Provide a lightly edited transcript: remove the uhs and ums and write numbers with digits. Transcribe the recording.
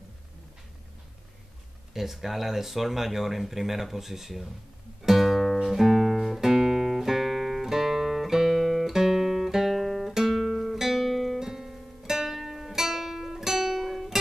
Escala de sol mayor en primera posición.